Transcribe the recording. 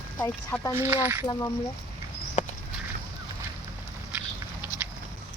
তাই ছাতা নিয়ে আসলাম আমরা।